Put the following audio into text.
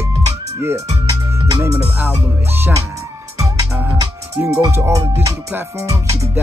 Yeah. The name of the album is Shine. You can go to all the digital platforms. You can